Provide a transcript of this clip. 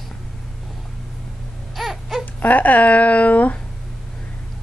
Uh-oh.